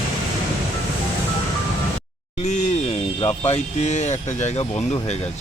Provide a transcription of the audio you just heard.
গ্রাফাইটে একটা জায়গা বন্ধ হয়ে গেছে।